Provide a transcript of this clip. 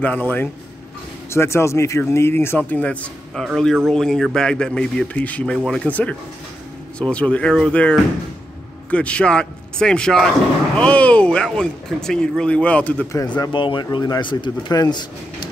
Down the lane. So that tells me if you're needing something that's earlier rolling in your bag, that may be a piece you may want to consider. So let's throw the arrow there. Good shot. Same shot. Oh, that one continued really well through the pins. That ball went really nicely through the pins.